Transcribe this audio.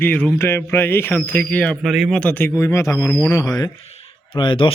রুমটা প্রায় এইখান থেকে আপনার এই মাথা থেকে ওই মাথা আমার মনে হয় প্রায় 10।